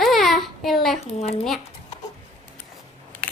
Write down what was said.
เป็นอะไรของมันเนี่ย